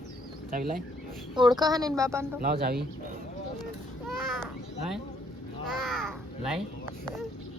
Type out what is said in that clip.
ચાવી લાય. ઓળખા હે ને બાપાને તો. લાવ ચાવી, લાય લાય.